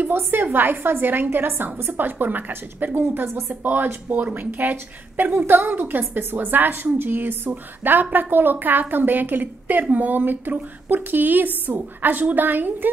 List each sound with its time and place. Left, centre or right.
0.0 s a woman's voice: right